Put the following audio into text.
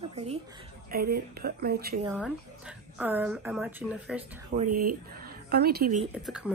So pretty. I didn't put my tree on. I'm watching the first 48 on MeTV. It's a commercial.